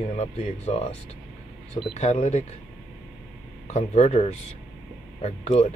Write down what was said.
Cleaning up the exhaust. So the catalytic converters are good.